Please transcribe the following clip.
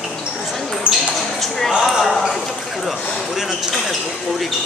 우선 우리는 진출을 하고 만족해요. 그럼 우리는 처음에 우리.